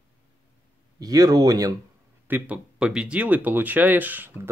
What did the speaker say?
Еронин, ты победил и получаешь